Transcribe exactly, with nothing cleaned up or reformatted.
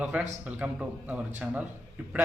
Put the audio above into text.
Hello friends, welcome to our channel. ఇప్పుడే.